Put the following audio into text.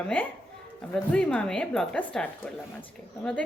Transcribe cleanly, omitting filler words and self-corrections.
আমরা দুই মা মেয়ে ব্লগটা স্টার্ট করলাম আজকে। তোমরা।